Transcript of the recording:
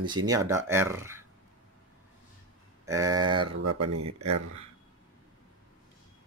Di sini ada R berapa nih? R.